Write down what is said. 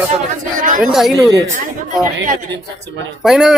2500 final.